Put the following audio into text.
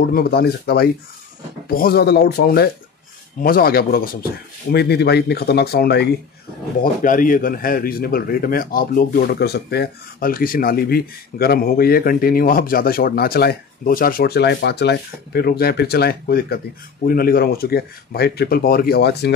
मैं बता नहीं सकता भाई, बहुत ज़्यादा लाउड साउंड है, मज़ा आ गया पूरा कसम से। उम्मीद नहीं थी भाई इतनी खतरनाक साउंड आएगी। बहुत प्यारी ये गन है, रीजनेबल रेट में आप लोग भी ऑर्डर कर सकते हैं। हल्की सी नाली भी गर्म हो गई है, कंटिन्यू आप ज़्यादा शॉट ना चलाएं, 2-4 शॉट चलाएं, 5 चलाएं, फिर रुक जाएं, फिर चलाएं, कोई दिक्कत नहीं। पूरी नाली गर्म हो चुकी है भाई। ट्रिपल पावर की आवाज़ सिंगल।